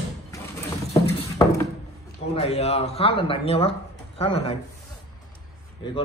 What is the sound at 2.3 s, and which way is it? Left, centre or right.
Speech, centre.